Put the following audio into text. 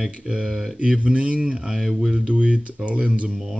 Evening. I will do it early in the morning.